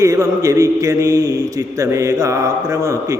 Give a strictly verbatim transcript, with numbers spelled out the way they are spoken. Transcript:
ഏവം ജപിക്ക നീ ചിത്തമേകാഗ്രമാക്കി.